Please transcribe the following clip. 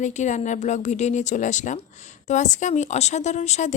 একটি রান্নার blog video নিয়ে চলে আসলাম। তো আজকে আমি অসাধারণ স্বাদে।